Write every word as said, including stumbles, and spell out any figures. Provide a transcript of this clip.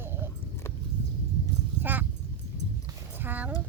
สะ สอง